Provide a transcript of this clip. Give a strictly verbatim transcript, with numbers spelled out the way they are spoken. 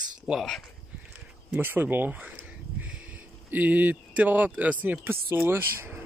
Lá. Mas foi bom. E teve lá, assim, pessoas.